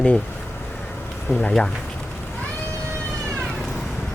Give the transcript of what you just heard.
นี่ มีหลายอย่าง